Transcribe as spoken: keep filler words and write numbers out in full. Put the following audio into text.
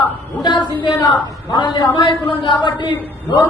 ఉండాల్సిందేనా? మనల్ని అమాయకులం కాబట్టి నోరు.